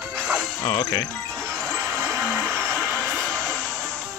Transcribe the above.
Oh, okay.